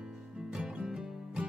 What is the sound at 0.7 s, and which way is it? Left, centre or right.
Music, centre.